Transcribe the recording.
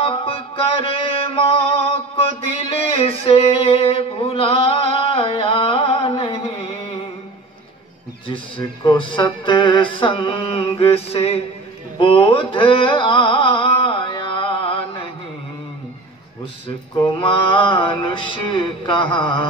कर्मों को दिल से भुलाया नहीं, जिसको सत्संग से बोध आया नहीं, उसको मानुष कहाँ।